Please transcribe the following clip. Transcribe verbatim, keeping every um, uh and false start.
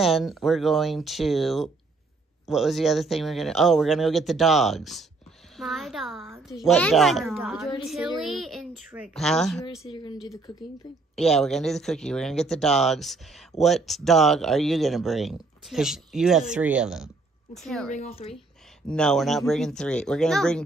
Then we're going to, what was the other thing we're going to, oh, we're going to go get the dogs. My dog. And What dog? My dog. Did you already say you're Tilly and Trigger. Huh? Did you already say you're gonna do the cooking thing? Yeah, we're going to do the cookie. We're going to get the dogs. What dog are you going to bring? Because you have three of them. Can you bring all three? No, we're not bringing three. We're going to No. bring